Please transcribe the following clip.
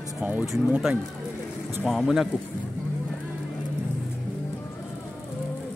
On se prend en haut d'une montagne. On se prend à Monaco.